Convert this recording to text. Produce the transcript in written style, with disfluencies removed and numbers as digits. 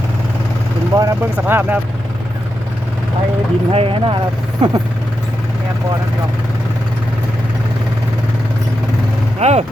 ถึงบ่อนะเบื้องสภาพนะครับ ให้ดินให้หน้านะครับ แมนบอนะพี่น้อง เออ